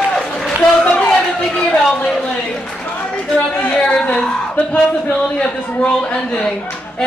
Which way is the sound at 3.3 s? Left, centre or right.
Left.